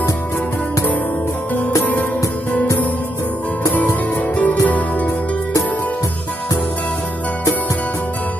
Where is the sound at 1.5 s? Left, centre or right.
Left.